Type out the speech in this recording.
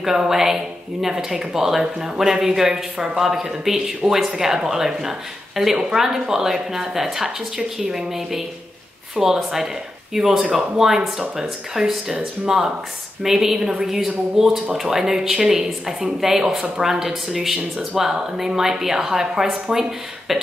Go away, you never take a bottle opener. Whenever you go for a barbecue at the beach, you always forget a bottle opener. A little branded bottle opener that attaches to your keyring maybe, flawless idea. You've also got wine stoppers, coasters, mugs, maybe even a reusable water bottle. I know Chilly's, I think they offer branded solutions as well, and they might be at a higher price point, but